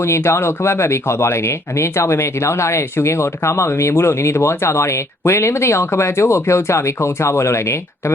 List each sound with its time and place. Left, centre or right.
0.0 s speech: left